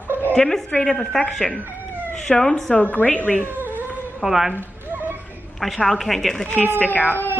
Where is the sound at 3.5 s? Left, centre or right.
Right.